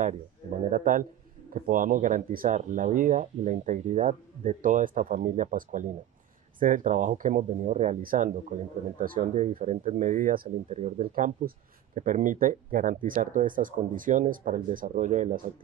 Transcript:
De manera tal que podamos garantizar la vida y la integridad de toda esta familia pascualina. Este es el trabajo que hemos venido realizando con la implementación de diferentes medidas al interior del campus que permite garantizar todas estas condiciones para el desarrollo de las actividades.